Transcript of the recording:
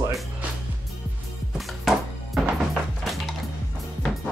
Like.